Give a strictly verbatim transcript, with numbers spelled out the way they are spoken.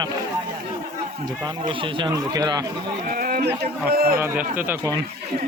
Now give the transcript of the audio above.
দোকান বসিয়েছেন লোকেরা, আপনারা দেখতে থাকুন।